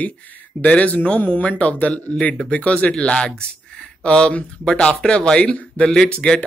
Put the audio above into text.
There is no movement of the lid because it lags. But after a while, the lids get